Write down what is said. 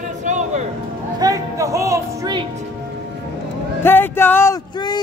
This over. Take the whole street. Take the whole street.